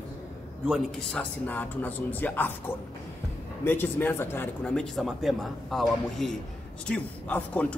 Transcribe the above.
Jua ni kisasi na tunazungumzia AFCON. Mechi zimeanza tayari, kuna mechi za mapema awamu hii. Steve, AFCON.